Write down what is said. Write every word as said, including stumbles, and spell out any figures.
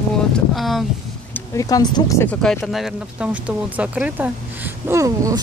Вот. А реконструкция какая-то, наверное, потому что вот закрыто. Ну,